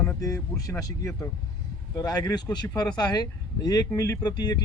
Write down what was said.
ते बुरशीनाशक येतं. तर ॲग्रिस्को शिफारस आहे 1 मिली प्रति 1.